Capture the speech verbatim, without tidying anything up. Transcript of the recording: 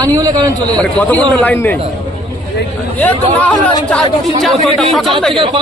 পানি হলে কারেন্ট চলে মানে কত ঘন্টা লাইন নেই? এ তো না হলে চার তিন চার ঘন্টা সকাল থেকে।